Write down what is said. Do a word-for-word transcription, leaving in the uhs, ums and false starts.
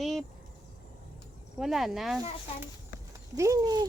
Wala na. Nasaan? Dini.